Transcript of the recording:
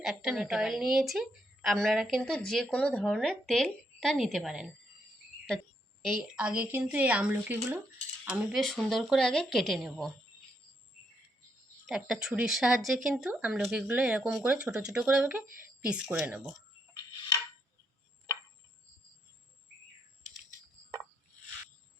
একটা অয়েল নিয়েছি, আপনারা কিন্তু যে কোনো ধরনের তেলটা নিতে পারেন। তা এই আগে কিন্তু এই আমলকিগুলো আমি বেশ সুন্দর করে আগে কেটে নেব। একটা ছুরির সাহায্যে কিন্তু আমলকিগুলো এরকম করে ছোট ছোট করে আমাকে পিস করে নেব।